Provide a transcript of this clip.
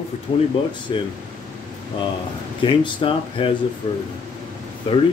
For 20 bucks, and GameStop has it for 30.